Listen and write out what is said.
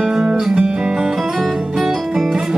(no speech)